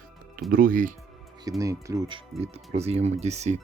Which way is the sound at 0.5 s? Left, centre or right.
Right.